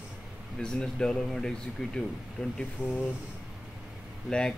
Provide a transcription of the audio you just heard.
Business development executive 24 lakh.